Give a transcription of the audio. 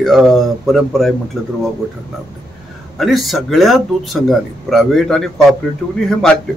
परंपरा आहे म्हटलं तर वावगं ठरणार नाही. आणि सगळ्या दूध संघाने, प्रायव्हेट आणि कॉपरेटिव्हनी हे मान्य.